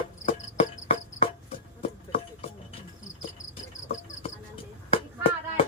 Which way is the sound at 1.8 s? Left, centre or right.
Left.